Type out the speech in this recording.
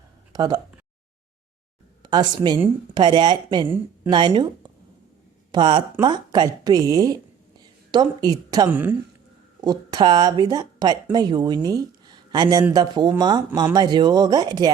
പദം. അസ്മിൻ പരാത്മൻ നനു പാത്മകൽപേ ത്വം ഇത്തം ഉത്ഥാപിത പത്മയോനി അനന്തഭൂമ മമ രോഗ.